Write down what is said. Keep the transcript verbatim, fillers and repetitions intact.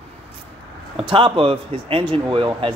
On top of his engine oil has